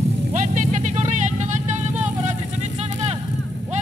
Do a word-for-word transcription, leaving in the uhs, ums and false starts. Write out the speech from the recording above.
Wanted category, andam-andam na mo para ditso-ditso na ta.